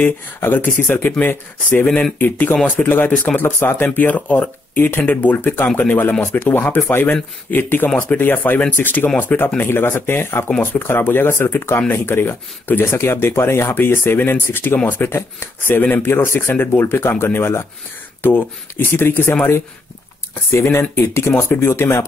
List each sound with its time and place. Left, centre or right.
0.4 s speech: left
20.6 s speech: left